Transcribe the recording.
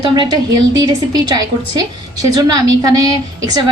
তো আমরা একটা healthy recipe try করছি, সেজন্য আমি এখানে এক্সট্রা।